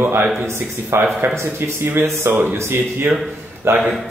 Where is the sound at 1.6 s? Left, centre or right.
Right.